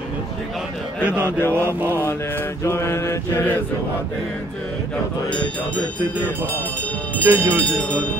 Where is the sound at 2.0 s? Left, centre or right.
Left.